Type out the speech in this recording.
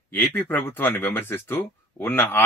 AP ప్రభుత్వాన్ని విమర్శిస్తూ ఉన్న